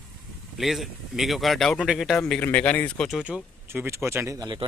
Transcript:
Please మీకు ఒక doubt ఉంటే గిట్ట మీరు మెకానిక్ తీసుకోవచ్చు, చూపించుకోవచ్చు అండి. దాంట్లో ఎటువంటి.